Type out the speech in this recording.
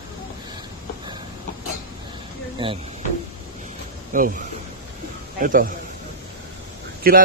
Yan. Oh. Ito. Kilala.